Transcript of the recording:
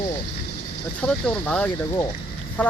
차도 쪽으로 나가게 되고.